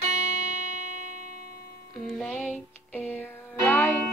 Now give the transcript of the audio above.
Make it right.